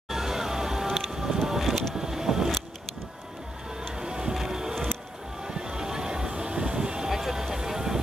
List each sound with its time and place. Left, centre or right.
0.1 s music: centre
2.0 s vehicle: centre
3.9 s music: centre
5.4 s vehicle: centre